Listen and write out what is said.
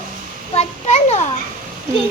Purple.